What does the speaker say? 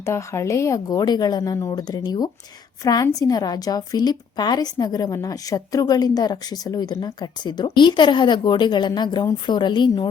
ಹಳೆಯ ಗೋಡೆಗಳನ್ನ ನೋಡಿದ್ರೆ ನೀವು, ಫ್ರಾನ್ಸಿನ ರಾಜ ಫಿಲಿಪ್ ಪ್ಯಾರಿಸ್ ನಗರವನ್ನ ಶತ್ರುಗಳಿಂದ ರಕ್ಷಿಸಲು ಇದನ್ನ ಕಟ್ಟಿಸಿದ್ರು. ಈ ತರಹದ ಗೋಡೆಗಳನ್ನ ಗ್ರೌಂಡ್ ಫ್ಲೋರ್ ಅಲ್ಲಿ.